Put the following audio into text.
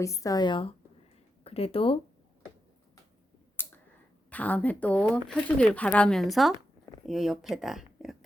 있어요. 그래도 다음에 또 펴주길 바라면서 이 옆에다 이렇게.